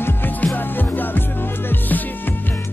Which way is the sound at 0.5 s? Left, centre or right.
Left.